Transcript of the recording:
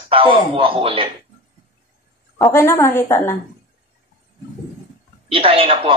Tawag po ako ulit. Okay na, makita na. Kita niyo na po.